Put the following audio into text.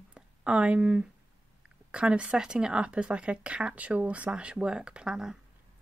I'm kind of setting it up as like a catch-all slash work planner.